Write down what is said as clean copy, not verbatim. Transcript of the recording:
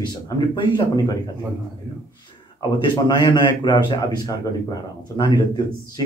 हामीले पहिला पनि गरेका थियौँ, होइन? अब त्यसमा नयाँ नयाँ कुराहरू चाहिँ आविष्कार गर्ने कुराहरू आउँछ, नानीलाई त्यो।